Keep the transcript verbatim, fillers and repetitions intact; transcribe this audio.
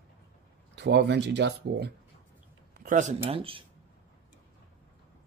twelve inch adjustable crescent wrench.